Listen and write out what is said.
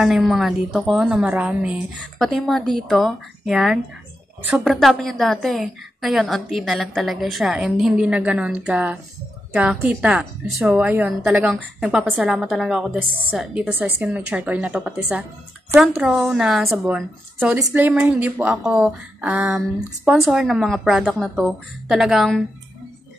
Na yung mga dito ko na marami. Pati yung mga dito, yan. Sobrang dami niya dati. Ngayon, onti na lang talaga siya. And hindi na ganon kakita. So, ayun. Talagang nagpapasalamat talaga ako dito sa Skinmate Charcoal na to, pati sa front row na sabon. So, disclaimer, hindi po ako sponsor ng mga product na to. Talagang